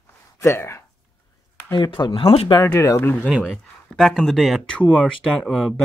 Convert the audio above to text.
There. Now you're plugged in. How much battery did I lose anyway? Back in the day, a 2-hour